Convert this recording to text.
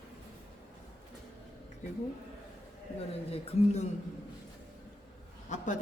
그리고 이거는 이제 금능 아빠.